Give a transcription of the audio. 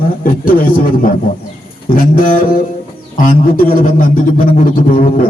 8 വയസ്സുള്ള ഒരു മോൻ. രണ്ട് ആൺകുട്ടികൾ വന്ന് അന്ത്യചുംബനം കൊടുത്തു പോകുമ്പോൾ.